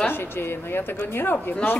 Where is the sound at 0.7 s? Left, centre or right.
Left.